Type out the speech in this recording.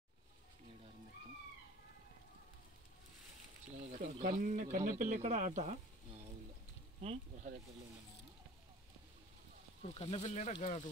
మేడారం మొత్తం. కన్నెపల్లి ఎక్కడ ఆట? గృహ దగ్గరలో ఉన్నాము. ఇప్పుడు కన్నెపల్లి.